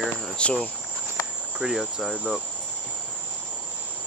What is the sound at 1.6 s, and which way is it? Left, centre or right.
Cricket, centre.